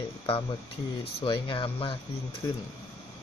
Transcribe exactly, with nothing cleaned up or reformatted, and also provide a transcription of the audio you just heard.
ปลาหมึกที่สวยงามมากยิ่งขึ้น